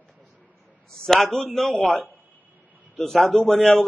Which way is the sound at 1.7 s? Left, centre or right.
Left.